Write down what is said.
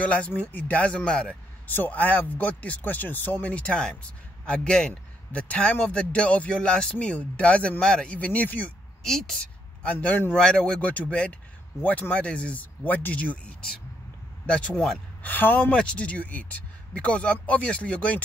Your last meal, it doesn't matter. So I have got this question so many times. Again, the time of the day of your last meal doesn't matter. Even if you eat and then right away go to bed, what matters is what did you eat? That's one. How much did you eat? Because obviously you're going to